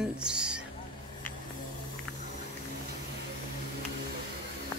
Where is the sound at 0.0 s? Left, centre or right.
Centre.